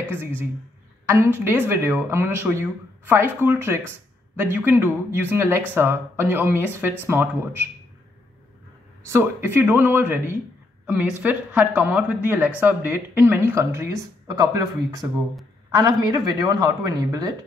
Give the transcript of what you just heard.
Tech is Easy. And in today's video, I'm going to show you 5 cool tricks that you can do using Alexa on your Amazfit smartwatch. So if you don't know already, Amazfit had come out with the Alexa update in many countries a couple of weeks ago, and I've made a video on how to enable it.